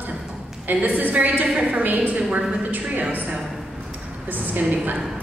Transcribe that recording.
Temple. And this is very different for me to work with a trio, so this is going to be fun.